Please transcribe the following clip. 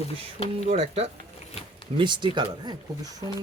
খুবই সুন্দর একটা মিষ্টি কালার, হ্যাঁ, খুবই সুন্দর।